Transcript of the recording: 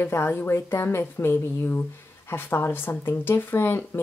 Evaluate them if maybe you have thought of something different.